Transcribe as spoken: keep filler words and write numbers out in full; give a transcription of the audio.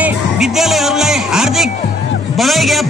विद्यालयहरूलाई हार्दिक बधाई ज्ञापन।